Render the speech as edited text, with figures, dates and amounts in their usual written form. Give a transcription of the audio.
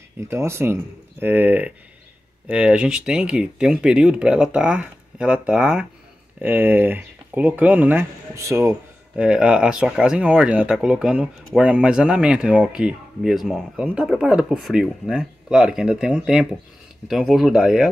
Então, assim, a gente tem que ter um período para ela tá colocando, né, a sua casa em ordem, ela tá colocando o armazenamento, ó, aqui mesmo, ó. Ela não tá preparada para o frio, né? Claro que ainda tem um tempo. Então eu vou ajudar ela.